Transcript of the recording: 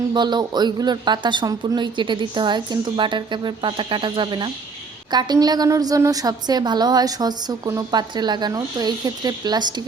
বলো, ওইগুলোর পাতা সম্পূর্ণই কেটে দিতে হয়, কিন্তু বাটারকাপের পাতা কাটা যাবে না। কাটিং লাগানোর জন্য সবচেয়ে ভালো হয় স্বচ্ছ কোনো পাত্রে লাগানো। তো এই ক্ষেত্রে প্লাস্টিক।